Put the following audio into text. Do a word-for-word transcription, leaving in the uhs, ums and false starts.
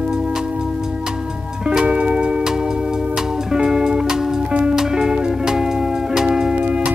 (no speech)